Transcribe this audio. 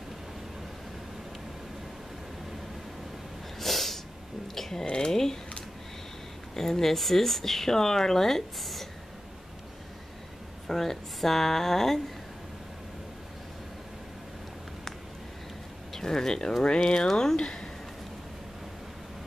Okay, and this is Charlotte's front side. Turn it around.